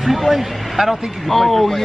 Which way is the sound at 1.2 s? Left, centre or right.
Centre.